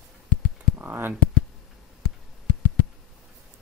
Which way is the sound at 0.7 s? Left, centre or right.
Right.